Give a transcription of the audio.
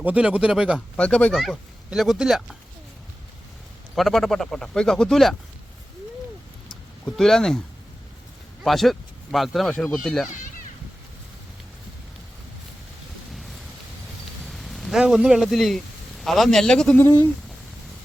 കുത്തില്ല കുത്തില്ല, പോയിക്കാ, പതുക്കെ പോയിക്കാ. ഇല്ല കുത്തില്ല, പോട്ടെ പോട്ടെ പോട്ടെ പോട്ടെ, പോയിക്കാ. കുത്തൂല കുത്തൂലെന്നേ. പശു വളർത്തുന്ന പശു കുത്തില്ല. ഇതാ ഒന്ന് വെള്ളത്തിൽ അതാ നെല്ലൊക്കെ തിന്നിന്.